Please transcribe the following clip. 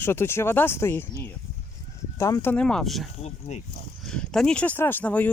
Що, тут ще вода стоїть? Ні, Там то нема вже. Клубника. Та нічого страшного.